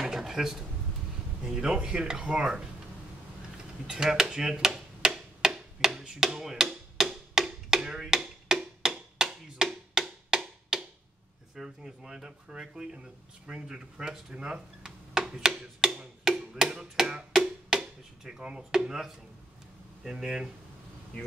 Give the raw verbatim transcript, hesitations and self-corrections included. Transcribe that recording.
Your piston, and you don't hit it hard. You tap gently because it should go in very easily. If everything is lined up correctly and the springs are depressed enough, it should just go in just a little tap. It should take almost nothing, and then you